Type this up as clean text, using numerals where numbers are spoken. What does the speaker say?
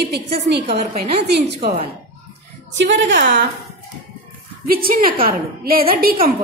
ఈ పిక్చర్స్ని కవర్ పైన తీయించుకోవాలి. చివరగా విచ్ఛిన్నకారులు లేదా.